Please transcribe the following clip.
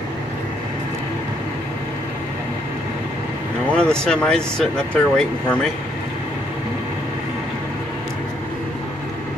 Now one of the semis is sitting up there waiting for me.